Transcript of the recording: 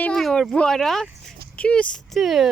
Sevmiyor bu ara. Küstü.